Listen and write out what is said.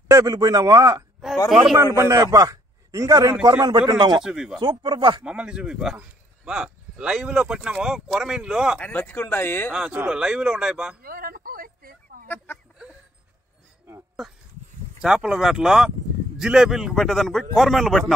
జిలేబీలు పోయినాము, కొరమేను పడినాయబ్బా. ఇంకా 2 కొరమేను పట్టినాము. సూపర్ బా. మమ్మల్ని చూపి బా. లైవ్ లో పట్టినాము కొరమీన్లో బతికుండాయి. చూడు లైవ్ లో ఉన్నాయి బా. చేపల వేటలో జిలేబీలు పెట్టేదాన్ని పోయి కొరమేన్లు పట్టినాం.